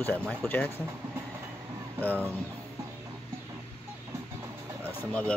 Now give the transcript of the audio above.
Who's that, Michael Jackson? Some other